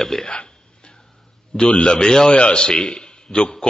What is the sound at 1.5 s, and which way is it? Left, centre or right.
A man's voice, left.